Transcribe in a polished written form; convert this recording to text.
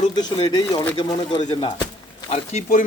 উদ্দেশ্য হলো এটাই, অনেকে মনে করে যে না আর কি পরিমাণ।